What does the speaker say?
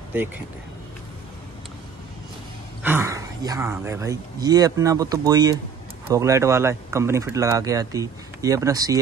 देखेंगे। हाँ यहाँ आ गए भाई, ये अपना वो तो वही है फॉग लाइट वाला है, कंपनी फिट लगा के आती। ये अपना सी।